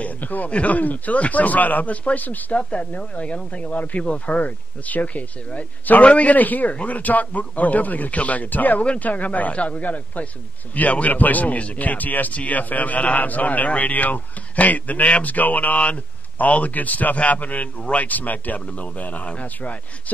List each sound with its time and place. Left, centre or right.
0.0 s speech: left
4.0 s speech: centre
4.4 s a man's voice: left